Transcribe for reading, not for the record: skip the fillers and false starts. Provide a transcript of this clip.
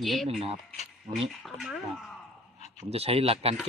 นิดหนึ่งนะครับ ตรงนี้ ผมจะใช้หลักการแ